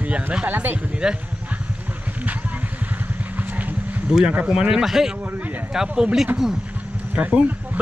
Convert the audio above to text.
Durian dah. Tak lambik. Ni dah. Durian kampung mana ni? Pahit. Kampung Beliku. Kampung?